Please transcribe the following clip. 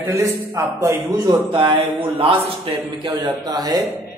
Catalyst आपका use होता है वो लास्ट स्टेप में क्या हो जाता है?